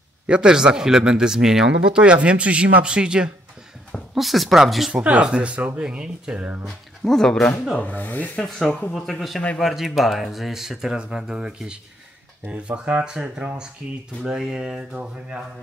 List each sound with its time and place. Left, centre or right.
0.3 s speech: centre
4.1 s speech: centre
4.9 s speech: right
6.6 s speech: centre
7.8 s speech: left
8.5 s speech: centre